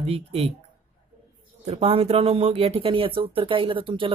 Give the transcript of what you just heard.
अधिक 1. तर पहा मित्रांनो, मग या ठिकाणी याचं उत्तर काय येईल? तर तुमच्या.